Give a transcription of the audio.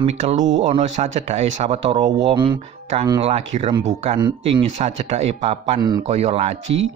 Mikelu ana sacedhake sawetara wong kang lagi rembukan ing sacedhake papan kaya laci.